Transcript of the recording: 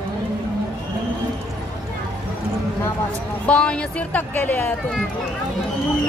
बाएं सिर तक गए तू।